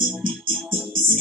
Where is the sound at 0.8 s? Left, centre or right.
Centre.